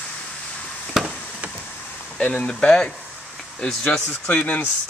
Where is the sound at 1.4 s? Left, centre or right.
Right.